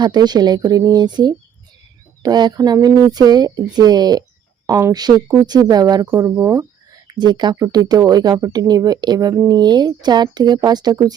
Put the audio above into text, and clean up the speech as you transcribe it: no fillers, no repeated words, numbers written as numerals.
হাতে সেলাই করে নিয়েছি। তো এখন আমি নিচে যে অংশে কুচি ব্যবহার করব, যে কাপড়টিতে ওই কাপড়টি নিব, এভাবে নিয়ে 4 থেকে 5টা কুচি।